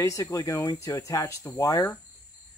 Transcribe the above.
Basically going to attach the wire.